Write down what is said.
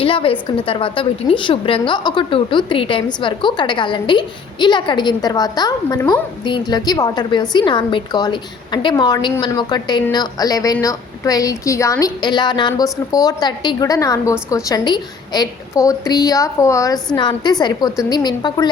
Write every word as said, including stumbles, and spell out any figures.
ఇలా వేసుకున్న తర్వాత వీటిని శుభ్రంగా ఒక two to three times వరకు కడగాలండి. ఇలా కడిగిన తర్వాత మనము దీంట్లోకి వాటర్ పోసి నానబెట్టుకోవాలి. అంటే మార్నింగ్ మనం ఒక టెన్ లెవెన్ ట్వెల్వ్కి కానీ ఎలా నానబోసుకుని ఫోర్ థర్టీకి కూడా నానబోసుకోవచ్చండి. At four three or four hours నానితే సరిపోతుంది. మినపగుళ్ళు.